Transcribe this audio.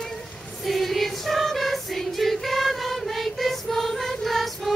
Sing it stronger, sing together, make this moment last.